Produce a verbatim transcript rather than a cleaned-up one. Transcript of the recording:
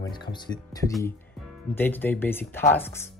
When it comes to, to the day-to-day basic tasks.